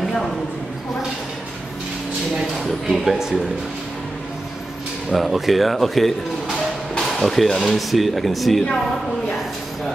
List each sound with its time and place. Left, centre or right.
2.6 s speech: centre
5.1 s speech: centre